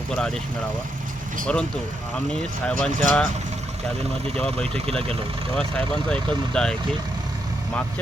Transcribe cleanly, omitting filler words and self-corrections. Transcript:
लवकर आदेश मिळावा. परंतु आम्ही साहेबांच्या कॅबिनमध्ये जेव्हा बैठकीला गेलो, तेव्हा साहेबांचा एकच मुद्दा आहे की मागच्या.